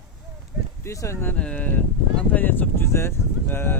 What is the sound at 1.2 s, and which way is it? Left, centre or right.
Speech, centre.